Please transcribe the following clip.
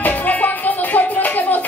Cuando nosotros hemos